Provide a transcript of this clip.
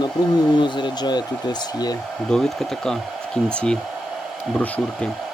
Напругою воно заряджає, тут ось є довідка така в кінці брошурки.